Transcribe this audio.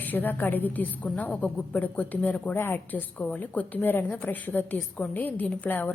ఫ్రెష్గా కడిగి తీసుకున్న ఒక గుప్పెడు కొత్తిమీర కూడా యాడ్ చేసుకోవాలి. కొత్తిమీర అనేది ఫ్రెష్గా తీసుకోండి, దీని ఫ్లేవర్.